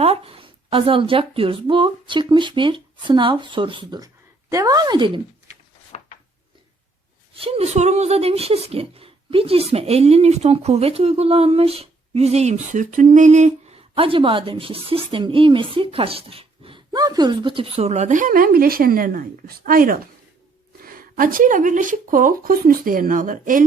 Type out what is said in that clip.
Azalacak diyoruz. Bu çıkmış bir sınav sorusudur. Devam edelim. Şimdi sorumuzda demişiz ki bir cisme 50 Newton kuvvet uygulanmış. Yüzeyim sürtünmeli. Acaba demişiz sistemin ivmesi kaçtır? Ne yapıyoruz bu tip sorularda? Hemen bileşenlerini ayırıyoruz. Ayıralım. Açıyla birleşik kol kosinüs değerini alır. 50